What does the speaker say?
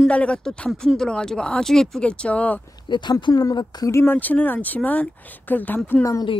진달래가 또 단풍 들어가지고 아주 예쁘겠죠. 단풍나무가 그리 많지는 않지만 그래도 단풍나무도.